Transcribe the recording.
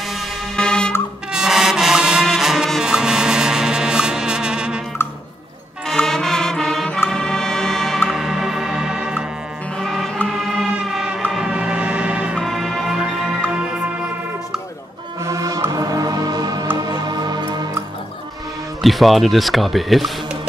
Die Fahne des KBF.